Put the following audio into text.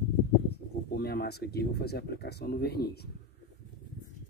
Eu vou pôr minha máscara aqui e vou fazer a aplicação do verniz.